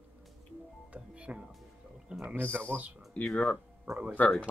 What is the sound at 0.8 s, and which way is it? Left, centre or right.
Music, right.